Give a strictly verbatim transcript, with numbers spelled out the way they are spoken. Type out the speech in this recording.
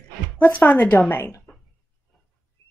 Let's find the domain.